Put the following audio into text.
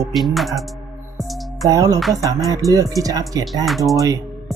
Print นะครับ แล้วเราก็สามารถเลือกที่จะอัปเกรดได้โดย